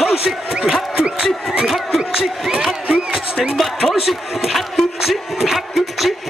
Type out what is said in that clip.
四苦八苦四苦八苦四苦八苦七点は投資苦八苦四苦八苦四。